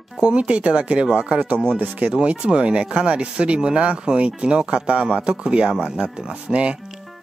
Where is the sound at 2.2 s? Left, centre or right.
Right.